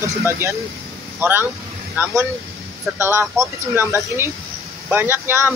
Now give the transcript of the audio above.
Sebagian orang, namun setelah COVID-19 ini banyaknya.